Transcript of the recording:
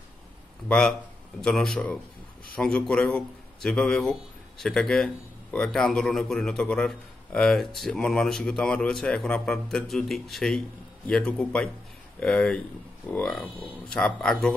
বা জনসংযোগ করে হোক, যেভাবে হোক সেটাকে একটা আন্দোলনে পরিণত করার মন মানসিকতা আমার রয়েছে। এখন আপনাদের যদি সেই ইয়েটুকু পাই, আগ্রহ।